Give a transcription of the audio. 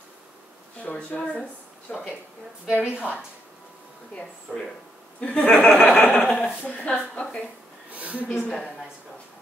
Short dresses? Short. Okay. Yeah. Very hot. Yes. Oh yeah. Okay. He's got a nice girlfriend.